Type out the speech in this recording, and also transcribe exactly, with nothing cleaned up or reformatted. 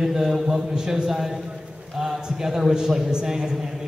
Did the Welcome to Showside uh, together, which, like you're saying, has an animated.